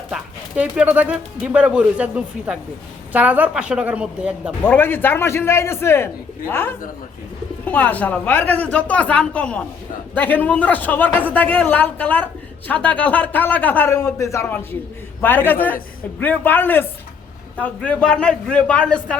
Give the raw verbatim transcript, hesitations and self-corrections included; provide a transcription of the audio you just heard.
এই পেয়ারটা থাকবে ডিম বাইরে বই রয়েছে, একদম ফ্রি থাকবে চার হাজার পাঁচশো টাকার মধ্যে একদম। বড় ভাই কি জার্মান শিল দেয় গেছেন? হ্যাঁ, মাশাআল্লাহ, ভাইয়ের কাছে যত আছে আনকমন। দেখেন বন্ধুরা, সবার কাছে থাকে লাল কালার, সাদা কালার, কালা কালারের মধ্যে জার্মান শিল। ভাইয়ের কাছে গ্রে বারলেস, গ্রে বার নাই, গ্রে বারলেস কালার।